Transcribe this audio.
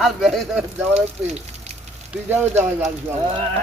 আর যাওয়া লাগবে, তুই যাবে যাওয়া।